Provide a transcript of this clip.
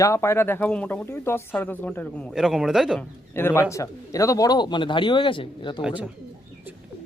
যা পায়রা দেখাবো মোটামুটি ওই 10 10.5 ঘন্টা এরকম ওড়ে। এরকম ওড়ে, তাই তো? এদের বাচ্চা, এটা তো বড় মানে ধাড়ি হয়ে গেছে, এটা তো ওড়ে না।